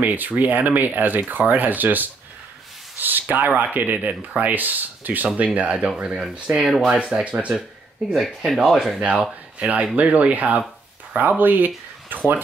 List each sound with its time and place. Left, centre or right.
0.0 s speech: right
8.5 s speech: centre
9.6 s speech: right